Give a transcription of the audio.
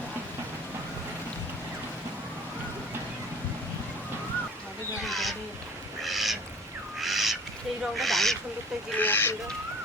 এই রংটা দারুণ সুন্দর, তাই জিনিয়া ফুলটা।